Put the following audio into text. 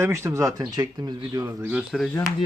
Demiştim zaten çektiğimiz videolarda göstereceğim diye.